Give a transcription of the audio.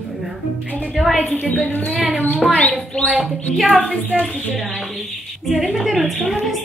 Ajde dođite kod mene, moje lepote. Ja, pa šta ste tu radili? Želimo da ručkamo na.